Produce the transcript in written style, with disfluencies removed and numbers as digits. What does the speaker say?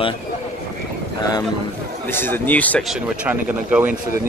This is a new section we're trying to go in for the new.